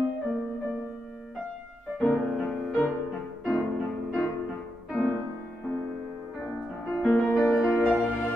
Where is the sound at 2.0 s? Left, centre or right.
Centre.